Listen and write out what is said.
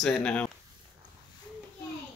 And